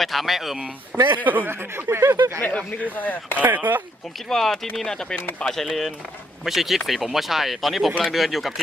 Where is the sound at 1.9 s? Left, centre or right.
Right.